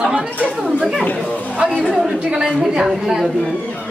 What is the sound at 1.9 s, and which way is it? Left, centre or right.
Speech, centre.